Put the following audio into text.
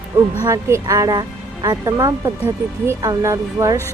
ઊભા કે આડા, આ તમામ પદ્ધતિથી આવનારું વર્ષ.